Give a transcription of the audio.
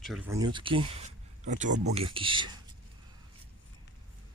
Czerwoniutki, a tu obok jakiś.